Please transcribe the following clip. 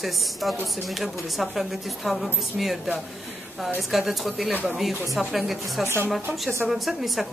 ეს სტატუსი მიღებული საფრანგეთის მთავრობის მიერ და ეს გადაწყვეტილება მიიღო საფრანგეთის სასამართლომ, შესაბამისად მის.